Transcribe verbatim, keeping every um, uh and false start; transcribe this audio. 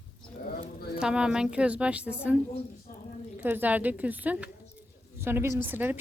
Tamamen köz başlasın. Közler dökülsün. Sonra biz mısırları